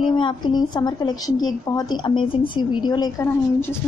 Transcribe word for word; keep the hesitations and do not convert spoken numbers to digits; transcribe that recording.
मैं आपके लिए समर कलेक्शन की एक बहुत ही अमेजिंग सी वीडियो लेकर आई हूँ, जिसमें।